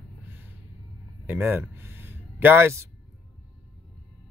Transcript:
Amen. Guys,